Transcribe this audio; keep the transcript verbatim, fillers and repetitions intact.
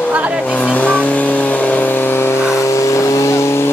Ah, das ist